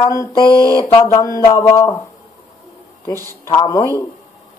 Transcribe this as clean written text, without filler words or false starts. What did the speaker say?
অন্তে তদন্দব তিষ্ঠাময়ী।